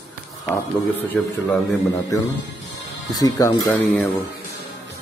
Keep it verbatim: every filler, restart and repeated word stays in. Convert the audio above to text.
आप लोग जो सचल चलाने बनाते हो ना, किसी काम का नहीं है वो।